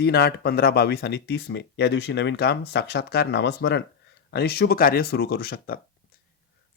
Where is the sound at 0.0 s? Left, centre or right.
Left.